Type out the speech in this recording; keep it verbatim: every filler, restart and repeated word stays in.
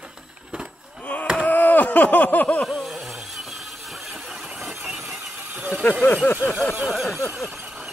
Oh!